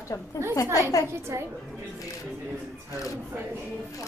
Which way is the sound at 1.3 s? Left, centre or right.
Right.